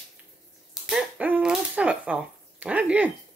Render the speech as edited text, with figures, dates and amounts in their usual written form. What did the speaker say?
Yeah, I'll sell it for. Have you?